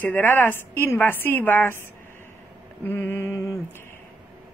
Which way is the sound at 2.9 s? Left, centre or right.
Left.